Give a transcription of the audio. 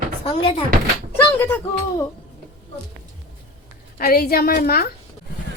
সঙ্গে থাকো। সঙ্গে থাকো। আর এই যে আমার মা।